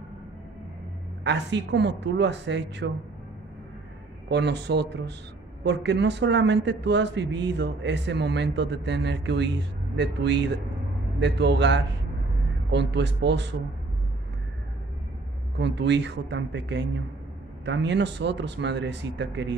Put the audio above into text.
Así como tú lo has hecho con nosotros, porque no solamente tú has vivido ese momento de tener que huir de tu hogar, con tu esposo, con tu hijo tan pequeño, también nosotros, Madrecita querida.